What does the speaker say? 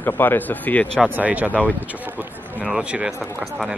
Că pare să fie ceață aici, dar uite ce-a făcut nenorocirea asta cu castanele.